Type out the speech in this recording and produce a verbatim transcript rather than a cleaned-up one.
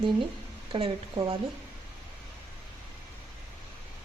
దీన్ని ఇక్కడ పెట్టుకోవాలి.